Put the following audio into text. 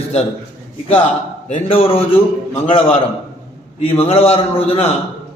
ఇక రెండవ రోజు మంగళవారం. ఈ మంగళవారం రోజున